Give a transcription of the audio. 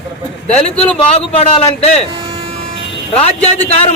దళితులు బాగుపడాలంటే రాజ్యాధికారం.